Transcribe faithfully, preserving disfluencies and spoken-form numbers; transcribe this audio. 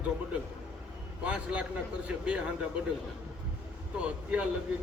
બદલતા, પાંચ લાખના કરશે બે હાંધા બદલતા. તો અત્યાર લગી.